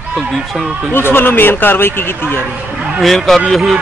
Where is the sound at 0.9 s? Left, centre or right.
Left.